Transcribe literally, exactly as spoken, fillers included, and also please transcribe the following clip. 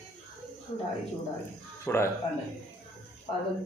ചൂടായി ചൂടായി. ചൂടായോ? അല്ലേ? അത്.